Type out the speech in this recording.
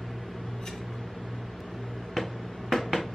(no speech)